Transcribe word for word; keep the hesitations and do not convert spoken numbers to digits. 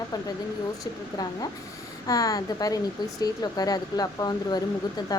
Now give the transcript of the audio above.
பண்ணுறதுன்னு யோசிச்சுட்டு இருக்கிறாங்க. இந்த பாரு, நீ போய் ஸ்டேட்டில் உட்காரு, அதுக்குள்ளே அப்பா வந்துடுவார், முகூர்த்தம்.